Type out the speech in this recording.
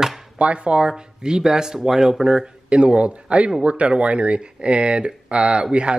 By far the best wine opener in the world. I even worked at a winery and we had